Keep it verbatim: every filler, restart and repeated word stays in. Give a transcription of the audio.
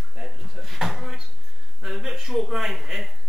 Then insert some straight. Now there's a bit of short grain here.